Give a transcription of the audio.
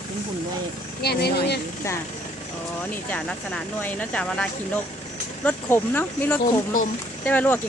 หุ่นหน่วย เนี่ยหน่วยนึงอะ จ้ะอ๋อนี่จ้ะลักษณะหน่วยเนาะจ้ะมะระขี้นก รสขมเนาะมีรสขม ขม แต่ว่าลวก